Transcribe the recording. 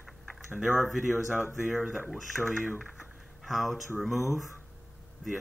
And there are videos out there that will show you how to remove the